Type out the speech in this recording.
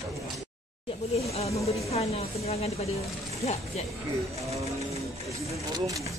Boleh memberikan penerangan daripada pihak Jet. Okey, Presiden Forum.